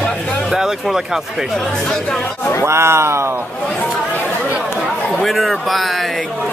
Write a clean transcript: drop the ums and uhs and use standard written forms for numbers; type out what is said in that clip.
That looks more like constipation. Wow. Winner by